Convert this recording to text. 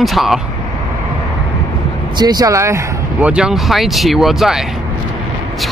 草。接下来，我将开启我在。